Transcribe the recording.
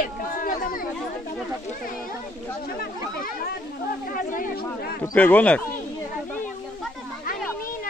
Tu pegou, né?